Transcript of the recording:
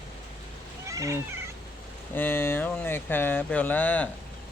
เออว่าไงคะเบลล่า